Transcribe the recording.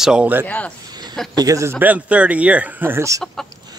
Sold it. Yes. Because it's been 30 years.